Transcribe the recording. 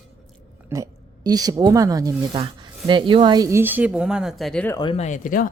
네, 25만원입니다. 네, 이 아이 25만원짜리를 얼마에 드려?